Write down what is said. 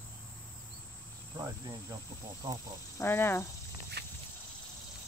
Surprised he ain't jumped up on top of it. I know.